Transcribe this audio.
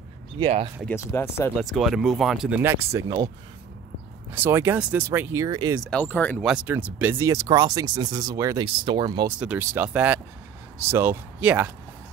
Yeah, I guess with that said, let's go ahead and move on to the next signal. So I guess this right here is Elkhart and Western's busiest crossing, since this is where they store most of their stuff at. So yeah.